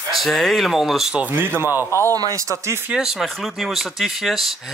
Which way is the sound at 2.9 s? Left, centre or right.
Centre.